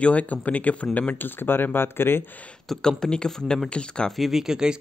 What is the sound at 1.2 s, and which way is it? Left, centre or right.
Speech, left.